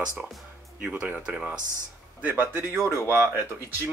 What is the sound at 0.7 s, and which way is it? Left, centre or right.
Speech, centre.